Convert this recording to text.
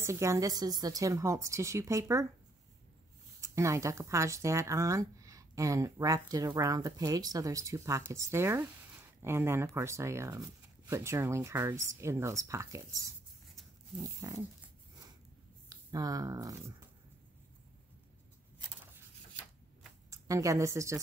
Again, this is the Tim Holtz tissue paper, and I decoupaged that on and wrapped it around the page, so there's two pockets there. And then, of course, I put journaling cards in those pockets. Okay. And again, this is just